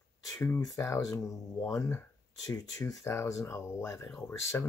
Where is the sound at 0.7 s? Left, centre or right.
Left.